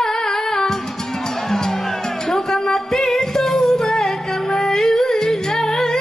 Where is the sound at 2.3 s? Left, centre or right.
Centre.